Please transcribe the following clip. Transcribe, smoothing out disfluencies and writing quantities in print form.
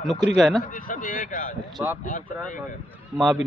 नुकरी का है ना? अच्छा, माँ भी।